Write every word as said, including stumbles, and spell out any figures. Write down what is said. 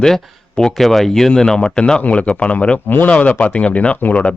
ஓகேவா இருந்துன்னா மட்டும்தான் உங்களுக்கு பணம் வரும். மூணாவதாக பார்த்தீங்க அப்படின்னா உங்களோட.